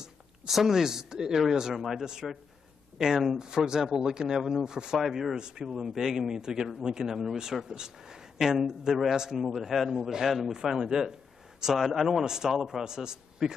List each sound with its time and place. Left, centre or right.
0.5 s speech: centre
3.3 s speech: centre